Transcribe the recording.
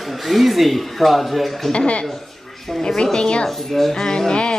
An easy project compared to some of this other stuff Everything else. Today. I know.